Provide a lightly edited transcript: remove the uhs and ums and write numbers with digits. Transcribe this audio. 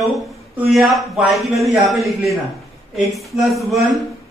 हो, तो ये आप y की वैल्यू यहाँ पे लिख लेना, x plus 1।